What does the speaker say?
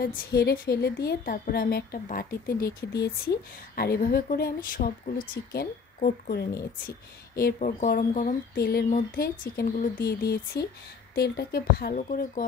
ঝেড়ে ফেলে দিয়ে তারপরে আমি একটা বাটিতে রেখে দিয়েছি। আর এভাবে করে আমি সবগুলো চিকেন কোট করে নিয়েছি। এরপর গরম গরম তেলের মধ্যে চিকেনগুলো দিয়ে দিয়েছি। তেলটাকে ভালো করে